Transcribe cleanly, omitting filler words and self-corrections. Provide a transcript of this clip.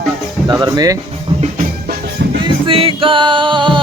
দাদার মেয়ে।